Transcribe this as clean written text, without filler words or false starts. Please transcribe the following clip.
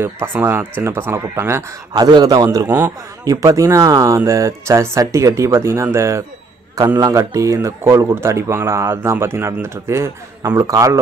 பசங்களாம் சின்ன பசங்களாம் கூப்பிட்டாங்க, அதுக்காக தான் வந்திருக்கோம். இப்போ பார்த்தீங்கன்னா அந்த சட்டி கட்டி பார்த்தீங்கன்னா அந்த கண்ணெலாம் கட்டி இந்த கோல் கொடுத்து அடிப்பாங்களா, அதுதான் பார்த்தீங்கன்னா நடந்துகிட்ருக்கு. நம்மளுக்கு காலில்.